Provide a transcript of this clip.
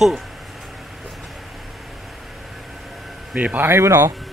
好。袂歹阮哦。